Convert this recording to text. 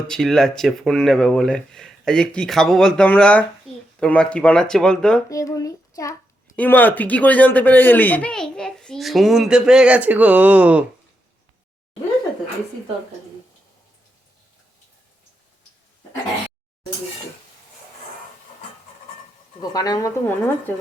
চিল্লাচ্ছে phone নেবে বলে। আজকে কি খাবো বলতো আমরা? তোর মা কি বানাচ্ছে বলতো? বেগুনি চা। ইমা, তুই কি করে জানতে পেরে গেলি? পেয়ে গেছি। শুনতে পেয়ে গেছে গো। বুঝেছো তো, বেশি তরকারি। দোকানের মতো মনে হচ্ছে।